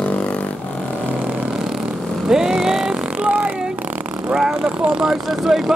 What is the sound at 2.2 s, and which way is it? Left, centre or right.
Speech, centre.